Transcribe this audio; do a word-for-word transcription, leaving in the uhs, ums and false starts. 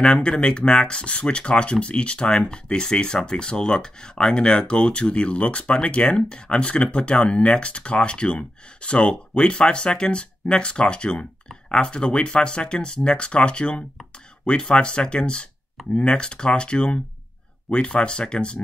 And I'm gonna make Max switch costumes each time they say something. So look, I'm gonna go to the looks button again. I'm just gonna put down next costume. So wait five seconds, next costume. After the wait five seconds, next costume. Wait five seconds, next costume. Wait five seconds,